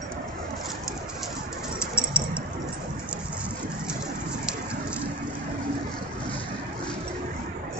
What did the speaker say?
(no speech)